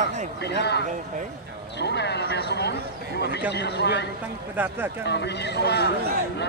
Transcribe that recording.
Số bè là bè số 4, nhưng mà vị trí là số 2. Tăng đạt ra. Ở vị trí số 3 là.